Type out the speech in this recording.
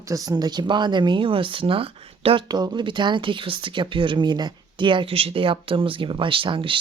Noktasındaki bademin yuvasına 4 dolgulu bir tane tek fıstık yapıyorum yine. Diğer köşede yaptığımız gibi başlangıçta.